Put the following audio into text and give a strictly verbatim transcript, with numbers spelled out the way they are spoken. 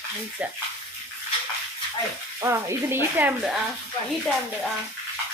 ಅಂಚ. ಆ ಇದು ಈ ಟೈಮ್, ಆ ಈ ಟೈಮ್ ಆ.